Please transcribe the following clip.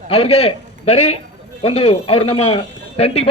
ಅವ್ರಿಗೆ ಬರೀ ಒಂದು ಅವ್ರು ನಮ್ಮ ಟೆಂಟಿಗೆ.